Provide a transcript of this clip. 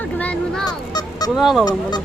Ben bunu aldım. Bunu alalım bunu.